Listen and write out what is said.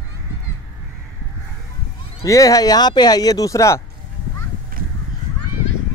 ये है, यहाँ पे है, ये दूसरा।